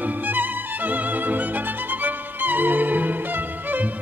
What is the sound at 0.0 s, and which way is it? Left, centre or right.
Music, right.